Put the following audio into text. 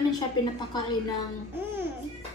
Namin siya pinapakain ng